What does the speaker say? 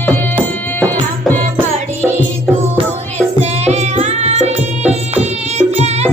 हम बड़ी दूर से आए।